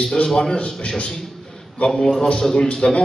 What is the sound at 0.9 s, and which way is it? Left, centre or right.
Speech, left.